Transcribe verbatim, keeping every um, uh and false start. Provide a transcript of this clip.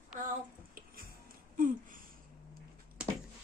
Oh.